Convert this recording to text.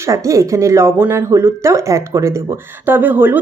সাথে এখানে লবণ আর হলুদটাও অ্যাড করে দেব। তবে হলুদ